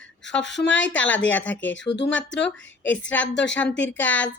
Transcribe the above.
সবসময় তালা দেয়া থাকে, শুধুমাত্র এই শ্রাদ্ধ শান্তির কাজ।